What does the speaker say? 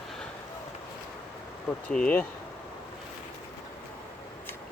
Politiet.